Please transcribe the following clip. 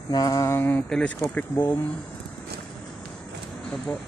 Ng telescopic boom. Ito po.